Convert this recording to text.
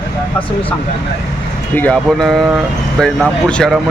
असं मी सांगतो. ठीक आहे, आपण नागपूर शहरामध्ये.